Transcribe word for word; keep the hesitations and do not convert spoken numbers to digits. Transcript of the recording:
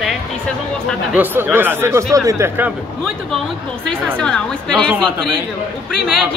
E vocês vão gostar também. Gostou, você gostou do intercâmbio? Muito bom, muito bom. Sensacional. Uma experiência incrível. O primeiro.